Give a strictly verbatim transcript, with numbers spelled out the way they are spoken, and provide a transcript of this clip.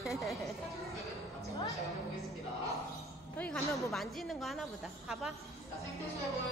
같이 한번 시작을 해보겠습니다. 저기 가면 뭐 만지는 거 하나 보다. 가봐. 자, 생태 수업은.